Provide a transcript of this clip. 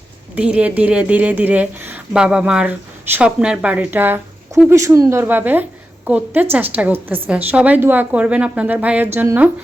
ধীরে ধীরে ধীরে ধীরে বাবা মার স্বপ্নের বাড়িটা খুবই সুন্দরভাবে করতে চেষ্টা করতেছে। সবাই দোয়া করবেন আপনাদের ভাইয়ের জন্য।